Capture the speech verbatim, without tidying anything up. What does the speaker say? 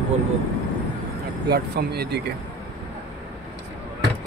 বলবো। আর প্ল্যাটফর্ম এদিকে।